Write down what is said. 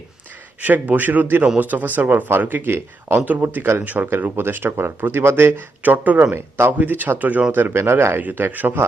শেখ বশিরউদ্দিন ও মোস্তফা সরওয়ার ফারুকীকে অন্তর্বর্তীকালীন সরকারের উপদেষ্টা করার প্রতিবাদে চট্টগ্রামে তাওহিদি ছাত্র জনতার ব্যানারে আয়োজিত এক সভা।